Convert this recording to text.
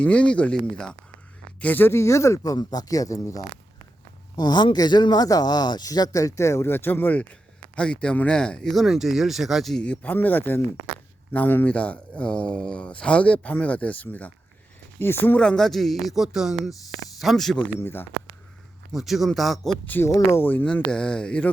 2년이 걸립니다. 계절이 8번 바뀌어야 됩니다. 한 계절마다 시작될 때 우리가 점을 하기 때문에 이거는 이제 13가지 판매가 된 나무입니다. 4억에 판매가 됐습니다. 이 21가지 이 꽃은 30억입니다. 뭐 지금 다 꽃이 올라오고 있는데 이렇게.